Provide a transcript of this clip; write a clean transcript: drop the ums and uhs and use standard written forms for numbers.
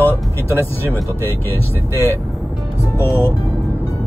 フィットネスジムと提携してて、そこ